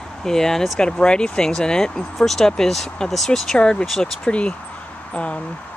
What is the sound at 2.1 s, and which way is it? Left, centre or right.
Speech, centre.